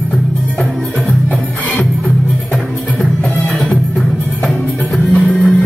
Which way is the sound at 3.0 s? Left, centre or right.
Left.